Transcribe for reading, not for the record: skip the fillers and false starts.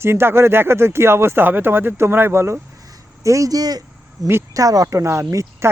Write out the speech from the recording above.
চিন্তা করে দেখো তো কী অবস্থা হবে তোমাদের, তোমরাই বলো। এই যে মিথ্যা রটনা, মিথ্যা।